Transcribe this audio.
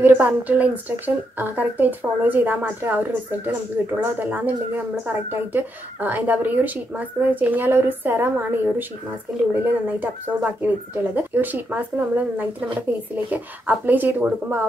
ഇവർ പറഞ്ഞിട്ടുള്ള ഇൻസ്ട്രക്ഷൻ കറക്റ്റായിട്ട് ഫോളോ ചെയ്താൽ മാത്രമേ ആ ഒരു റിസൾട്ട് നമുക്ക് കിട്ടുള്ളൂ. അതല്ലാന്നുണ്ടെങ്കിൽ നമ്മൾ കറക്റ്റായിട്ട് എന്താ പറയുക, ഈ ഒരു ഷീറ്റ് മാസ്ക് എന്ന് വെച്ച് കഴിഞ്ഞാൽ ഒരു സെറമാണ് ഈ ഒരു ഷീറ്റ് മാസ്കിന്റെ ഉള്ളിൽ നന്നായിട്ട് അബ്സോർബ് ആക്കി വെച്ചിട്ടുള്ളത്. ഈ ഒരു ഷീറ്റ് മാസ്ക് നമ്മൾ നന്നായിട്ട് നമ്മുടെ ഫേസിലേക്ക് അപ്ലൈ ചെയ്ത് കൊടുക്കുമ്പോൾ ആ